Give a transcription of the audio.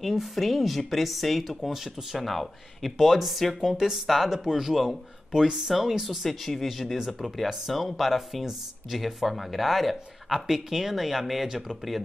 Infringe preceito constitucional e pode ser contestada por João, pois são insuscetíveis de desapropriação para fins de reforma agrária a pequena e a média propriedade.